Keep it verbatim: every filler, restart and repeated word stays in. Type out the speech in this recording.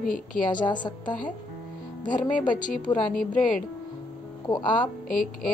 भी किया जा सकता है। घर में बची पुरानी ब्रेड को आप एक।